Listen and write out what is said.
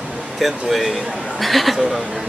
Can't wait. So hungry.